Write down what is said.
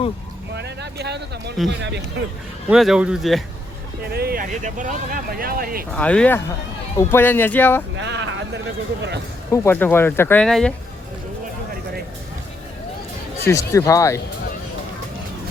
મને ના બિહાર તો તમને કોઈ ના બિહાર. હું જઉં છું તે. એને યાર જબર હો બકા, મજા આવે છે. આવી ઉપર જાય, નીચે આવે. ના, અંદર મેં કોઈ પર. શું પડતો પડે, ચક્કર ના જાય. જોવું શું કરી કરે. 65.